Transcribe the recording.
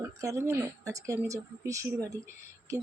কেন জানো? আজকে আমি যাবো পিসির বাড়ি। কিন্তু।